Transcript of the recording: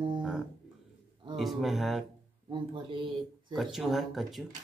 हाँ, इसमें है मूंगफली, कच्चू है, कच्चू।